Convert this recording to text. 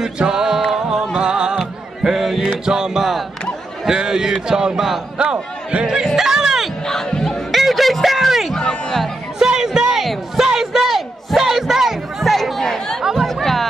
Talking about? Hey, you talking about? Yeah, you talking about? No. Hey. Stanley! E.G. Stanley! Say his name! Say his name! Say his name! Say his name! Oh my God.